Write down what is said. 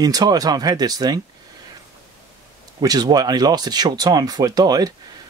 The entire time I've had this thing, which is why it only lasted a short time before it died,